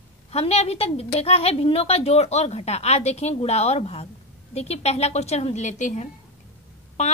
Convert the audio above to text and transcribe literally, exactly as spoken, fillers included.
हमने अभी तक देखा है भिन्नों का जोड़ और घटा, आज देखें गुणा और भाग। देखिए पहला क्वेश्चन हम लेते हैं।